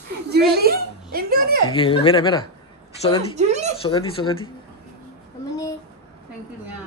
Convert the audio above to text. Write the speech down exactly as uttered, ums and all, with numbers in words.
Julie, Indo dia. Okay, merah merah. Sort nanti. Julie. Sort nanti, sort nanti. Apa ni? Thank you.